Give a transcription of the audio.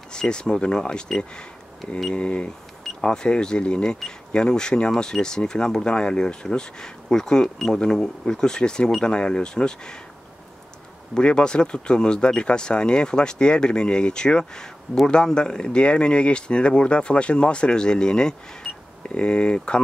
Ses modunu, işte AF özelliğini, yanı ışığın yanma süresini falan buradan ayarlıyorsunuz. Uyku modunu, uyku süresini buradan ayarlıyorsunuz. Buraya basılı tuttuğumuzda birkaç saniye flash diğer bir menüye geçiyor. Buradan da diğer menüye geçtiğinde de burada flash'ın master özelliğini, kanal